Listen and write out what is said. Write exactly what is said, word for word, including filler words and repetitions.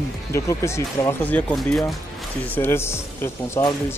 Yo creo que si trabajas día con día, si eres responsable.